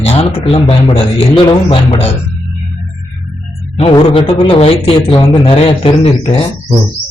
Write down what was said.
ஞானத்துக்கெல்லாம் பயன்படாது, எல்லளவும் பயன்படாது. ஒரு கட்டத்துல வைத்தியத்துல வந்து நிறைய தெரிஞ்சுக்கிட்டு.